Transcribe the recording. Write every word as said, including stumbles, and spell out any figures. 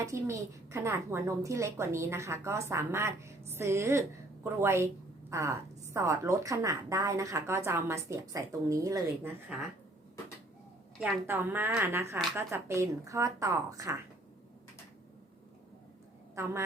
ที่มีขนาดหัวนมที่เล็กกว่านี้นะคะ ก็สามารถซื้อกรวย สอดลดขนาดได้นะคะ ก็จะเอามาเสียบใส่ตรงนี้เลยนะคะ อย่างต่อมานะคะก็จะเป็นข้อต่อค่ะ ต่อมา